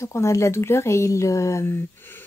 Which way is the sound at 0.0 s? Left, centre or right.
Left.